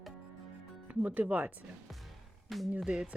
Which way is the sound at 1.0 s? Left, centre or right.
Right.